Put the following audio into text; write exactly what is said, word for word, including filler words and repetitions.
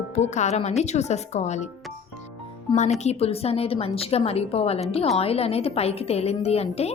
ఉప్పు, కారం అన్నీ చూసేసుకోవాలి. మనకి పులుసు అనేది మంచిగా మరిగిపోవాలండి. ఆయిల్ అనేది పైకి తేలింది అంటే.